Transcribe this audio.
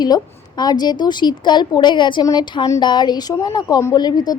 আর যেহেতু শীতকাল পড়ে গেছে, মানে ঠান্ডা, আর এই সময় না কম্বলের ভিতর।